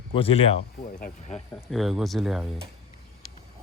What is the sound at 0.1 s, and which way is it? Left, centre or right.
Speech, centre.